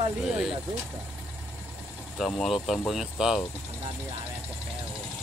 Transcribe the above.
Sí. Camolo está en buen estado. Anda, mira, a ver qué pedo.